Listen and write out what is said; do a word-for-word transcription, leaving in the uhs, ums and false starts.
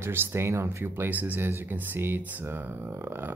Stain on a few places, as you can see, it's uh,